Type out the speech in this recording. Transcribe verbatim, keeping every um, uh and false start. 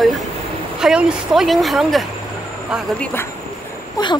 係有所影響嘅。啊，個 lift 啊，我行。